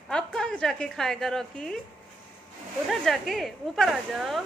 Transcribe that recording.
अब कहाँ जाके खाएगा रॉकी? उधर जाके, ऊपर आ जाओ।